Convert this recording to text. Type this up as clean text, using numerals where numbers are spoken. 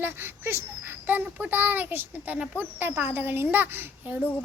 ಕೃಷ್ಣ ತನ್ನ ಪುಟಾಣ ಕೃಷ್ಣ ತನ್ನ ಪುಟ್ಟ ಪಾದಗಳಿಂದ ಎರಡೂ.